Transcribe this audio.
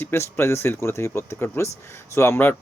Cheapest প্রাইসে sell করে থাকি প্রত্যেকটা ড্রেস। সো আমরা